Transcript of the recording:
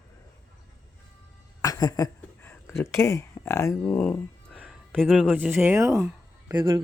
그렇게? 아이고, 배 긁어주세요. 배 긁어.